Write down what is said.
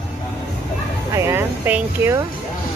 Ayan, thank you.